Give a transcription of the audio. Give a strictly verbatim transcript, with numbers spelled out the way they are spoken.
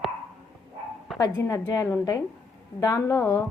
పద్దెనిమిది అధ్యాయాలు ఉంటాయి. దానిలో.